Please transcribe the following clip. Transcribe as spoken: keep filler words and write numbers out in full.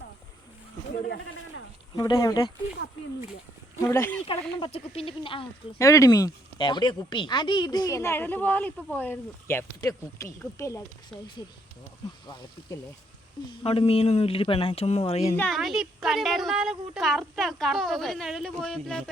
എവിടെ എവിടെ എവിടെ? ഈ കിടക്കുന്ന പച്ചക്കുപ്പിന്റെ പിന്നെ ആ. എവിടെ മീൻ? എവിടെയാ കുപ്പി? അത് ഇത് ഈ നിഴല് പോലെ ഇപ്പൊ പോയായിരുന്നു. എവിടെ കുപ്പി? കുപ്പിയല്ല, ശരി ശരി. കളിപ്പിക്കല്ലേ. അവിടെ മീനൊന്നും ഇല്ലടി പെണ്ണ, ചുമ്മാ പറയാ. ഇല്ല ആന്റി, കണ്ടായിരുന്നു. കറുത്ത കറുത്തത്. ഒരു നിഴല് പോയപ്പോ.